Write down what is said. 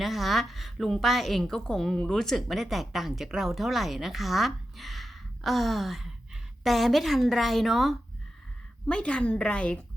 นะคะ ลุงป้าเองก็คงรู้สึกไม่ได้แตกต่างจากเราเท่าไหร่นะคะ แต่ไม่ทันไรเนาะ ไม่ทันไร